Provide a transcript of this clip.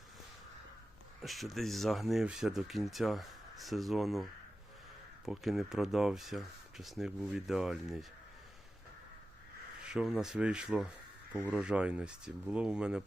Що десь загнився до кінця сезону, поки не продався. Часник був ідеальний. Що в нас вийшло по врожайності? Було у мене.